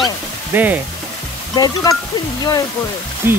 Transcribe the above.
매. 매주 같은 네 얼굴. 기.